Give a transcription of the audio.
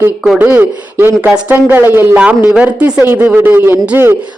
கொடு, என் கஷ்டங்களை எல்லாம் நிவர்த்தி செய்துவிடு என்று.